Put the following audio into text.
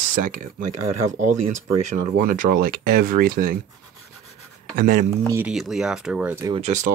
Second. Like, I would have all the inspiration. I'd want to draw, like, everything. And then immediately afterwards, it would just all